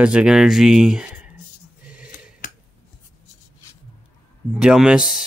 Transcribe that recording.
Psychic Energy. Delmas.